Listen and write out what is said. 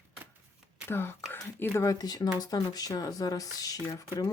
Так, і давайте наостанок ще зараз ще в Криму.